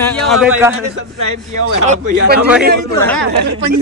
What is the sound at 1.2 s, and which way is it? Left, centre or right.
Speech, right.